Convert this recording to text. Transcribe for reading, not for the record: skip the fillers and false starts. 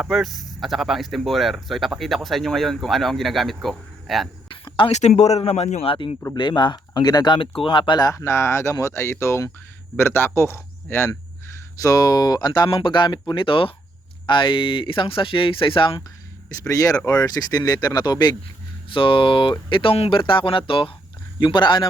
First at saka pang stem borer. So ipapakita ko sa inyo ngayon kung ano ang ginagamit ko. Ayan. Ang stem borer naman yung ating problema. Ang ginagamit ko nga pala na gamot ay itong Virtako. Ayan. So, ang tamang paggamit po nito ay isang sachet sa isang sprayer or 16 liter na tubig. So, itong Virtako na to, yung paraan.